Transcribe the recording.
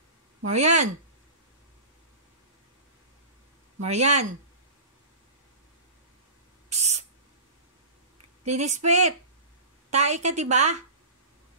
Marian! Marian! Psst! Linis puwet! Tae ka, diba?